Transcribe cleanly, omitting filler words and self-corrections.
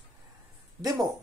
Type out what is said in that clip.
でも、